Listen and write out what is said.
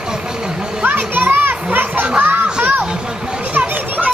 快点啦！快点跑！你小弟。